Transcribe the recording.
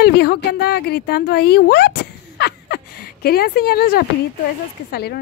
El viejo que anda gritando ahí, ¿what? Quería enseñarles rapidito esas que salieron.